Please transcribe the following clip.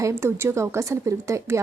భయంతో ఉద్యోగ అవకాశాలు పెరుగుతాయి.